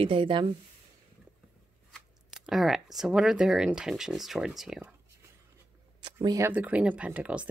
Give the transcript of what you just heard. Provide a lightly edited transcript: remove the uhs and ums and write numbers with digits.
They, them. All right, so what are their intentions towards you? We have the Queen of Pentacles.